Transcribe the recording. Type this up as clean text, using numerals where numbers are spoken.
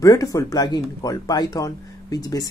Beautiful plugin called Python, which basically